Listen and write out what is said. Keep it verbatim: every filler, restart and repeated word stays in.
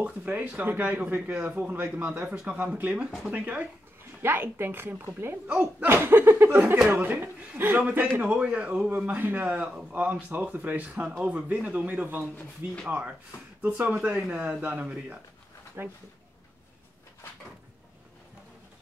Hoogtevrees. Gaan we kijken of ik uh, volgende week de Mount Everest kan gaan beklimmen. Wat denk jij? Ja, ik denk geen probleem. Oh, nou, daar heb ik heel wat in. Zometeen hoor je hoe we mijn uh, angst hoogtevrees gaan overwinnen door middel van V R. Tot zometeen, uh, Dana Maria. Dank je.